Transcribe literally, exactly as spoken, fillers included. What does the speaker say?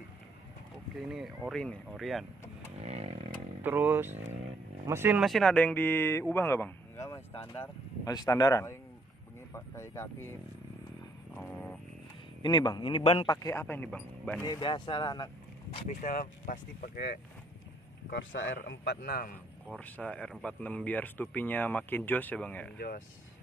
Oke, ini ori nih, Orion. Terus mesin-mesin ada yang diubah nggak, Bang? Enggak, masih standar. Masih standaran? Paling begini pakai kaki. Oh. Ini Bang, ini ban pakai apa ini, Bang? Ban. Ini biasa lah, anak freestyle pasti pakai Corsa R empat enam. Corsa R empat enam biar stupinya makin jos ya, Bang ya. Jos.